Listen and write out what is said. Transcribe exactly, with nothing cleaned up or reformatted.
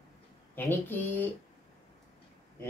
यानी कि।